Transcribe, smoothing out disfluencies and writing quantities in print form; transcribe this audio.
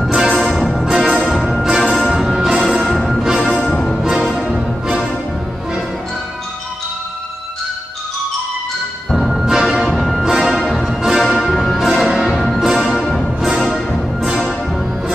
(no speech)